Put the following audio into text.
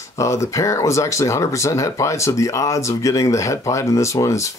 The parent was actually 100% het pied, so the odds of getting the het pied in this one is